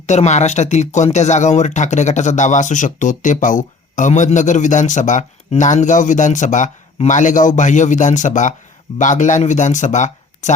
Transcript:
उत्तर महाराष्ट्रातील कोणत्या जागांवर ठाकरे गटाचा दावा असू शकतो ते पाहू. अहमदनगर विधानसभा, नांदगाव विधानसभा, मालेगाव बाह्य विधानसभा, बागलाण विधानसभा.